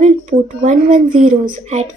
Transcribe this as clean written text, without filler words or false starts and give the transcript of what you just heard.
Will put 1 1 zeros at.